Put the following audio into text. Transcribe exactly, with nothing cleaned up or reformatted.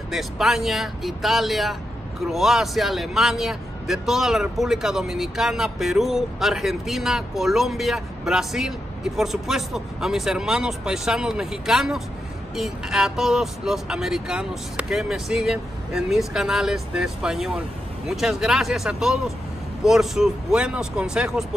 De España, Italia, Croacia, Alemania, de toda la República Dominicana, Perú, Argentina, Colombia, Brasil y por supuesto a mis hermanos paisanos mexicanos y a todos los americanos que me siguen en mis canales de español. Muchas gracias a todos por sus buenos consejos.